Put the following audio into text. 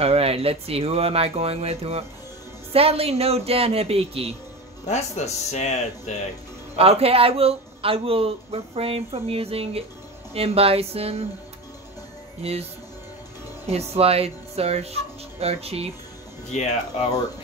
Alright, let's see. Who am I going with? Sadly, no Dan Hibiki. That's the sad thing. Okay, I will refrain from using M. Bison. His slides are cheap. Yeah, or